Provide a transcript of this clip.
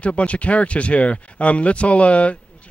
A bunch of characters here. Let's all.